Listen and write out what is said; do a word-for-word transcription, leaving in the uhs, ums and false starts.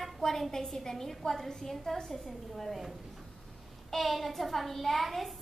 cuarenta y siete mil cuatrocientos sesenta y nueve euros. Eh, nuestros familiares.